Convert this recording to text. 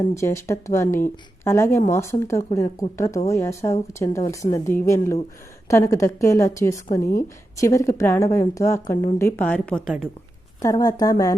జ్యేష్ఠత్వాన్ని, అలాగే మోసంతో కూడిన కుట్రతో ఏశావుకు చెందవలసిన దీవెనలు తనకు దక్కేలా చేసుకుని చివరికి ప్రాణభయంతో అక్కడి నుండి పారిపోతాడు. తర్వాత.